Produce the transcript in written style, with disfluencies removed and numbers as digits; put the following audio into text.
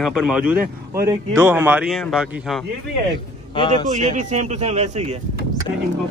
यहाँ पर मौजूद हैं। और एक दो हमारी हैं, बाकी हाँ ये भी है, ये देखो ये भी same to same वैसे ही है। इनको।